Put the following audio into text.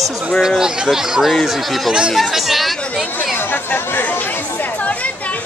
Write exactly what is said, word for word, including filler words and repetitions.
This is where the crazy people eat. Thank you.